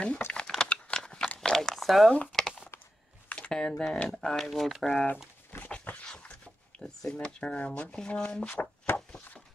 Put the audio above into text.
Like so. And then I will grab the signature I'm working on.